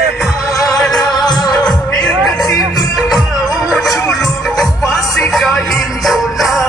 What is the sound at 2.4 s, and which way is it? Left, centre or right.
Music, left.